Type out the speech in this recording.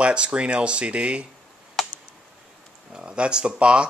Flat screen LCD. That's the box.